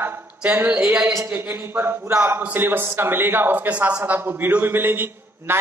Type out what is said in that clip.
Channel AIST academy पर पूरा आपको सिलेबस इसका मिलेगा, उसके साथ साथ आपको वीडियो भी मिलेगी।